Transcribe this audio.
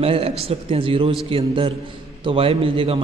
X रखते हैं 0 इसके अंदर तो वाई मिल जाएगा।